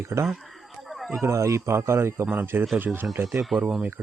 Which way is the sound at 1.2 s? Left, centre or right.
Right.